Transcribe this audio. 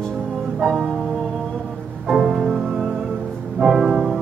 (no speech)